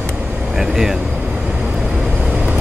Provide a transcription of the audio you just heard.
And in.